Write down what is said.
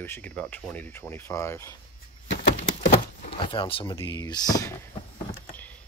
We should get about 20 to 25. I found some of these.